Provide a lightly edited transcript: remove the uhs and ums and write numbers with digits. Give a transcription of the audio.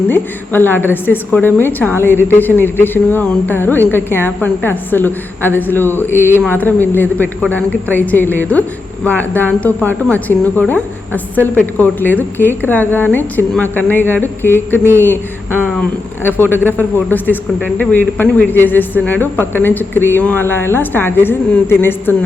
వాళ్ళు ఆ డ్రెస్ వేసుకోవడమే చాలా ఇరిటేషన్గా ఉంటారు. ఇంకా క్యాప్ అంటే అస్సలు అది అసలు ఏ మాత్రం వినలేదు, పెట్టుకోవడానికి ట్రై చేయలేదు. దాంతోపాటు మా చిన్ను కూడా అస్సలు పెట్టుకోవట్లేదు. కేక్ రాగానే మా కన్నయ్య గారు కేక్ని ఫోటోగ్రాఫర్ ఫొటోస్ తీసుకుంటుంటే వీడి పని వీడు చేసేస్తున్నాడు. పక్క నుంచి క్రీము అలా ఇలా స్టార్ట్ చేసి తినేస్తున్నాడు.